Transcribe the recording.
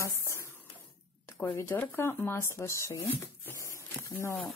У нас такое ведерко масло ши. Оно